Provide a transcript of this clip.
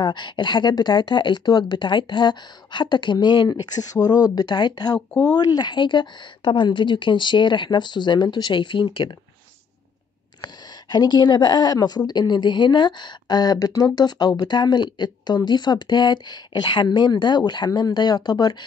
الحاجات بتاعتها، التوك بتاعتها، وحتى كمان اكسسوارات بتاعتها وكل حاجة. طبعا الفيديو كان شارح نفسه زي ما أنتم شايفين كده. هنيجي هنا بقى، المفروض ان دي هنا بتنظف أو بتعمل التنظيفة بتاعت الحمام ده، والحمام ده يعتبر.